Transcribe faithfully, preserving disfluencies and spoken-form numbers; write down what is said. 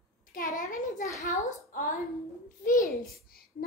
Caravan is a house on wheels.